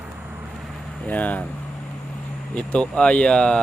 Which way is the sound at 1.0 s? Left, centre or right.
Left.